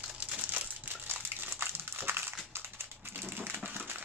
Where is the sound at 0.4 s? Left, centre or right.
Right.